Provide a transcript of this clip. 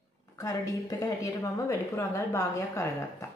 කර ඩීප් එක හැටියට මම වැඩිපුර අඟල් භාගයක් අරගත්තා.